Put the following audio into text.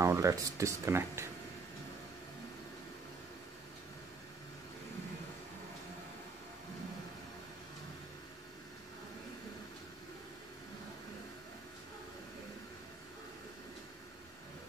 Now let's disconnect.